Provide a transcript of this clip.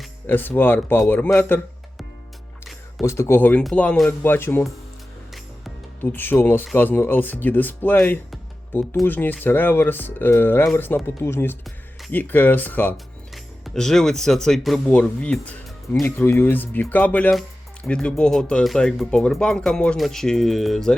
SWR Power Meter. Ось такого він плану, як бачимо. Тут що у нас вказано? LCD дисплей, потужність, реверс, реверсна потужність і КСХ. Живиться цей прибор від micro USB кабеля, від любого та якби павербанка можна чи.